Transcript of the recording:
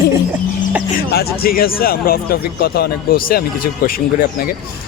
আচ্ছা ঠিক আছে, আমরা অফ টপিক কথা অনেক বলছি, আমি কিছু কোশ্চেন করি আপনাকে।